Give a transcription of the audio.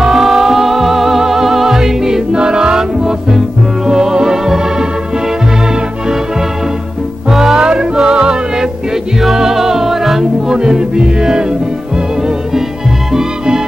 Ay, mis naranjos en flor, árboles que lloran con el viento.